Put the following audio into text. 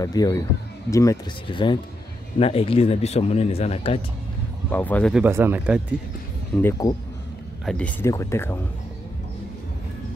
Bien oyo 10 mètres sur 20 na église na biso ya monene eza na kati, bavoisin mpe baza na kati. Ndeko adécider koteka yango.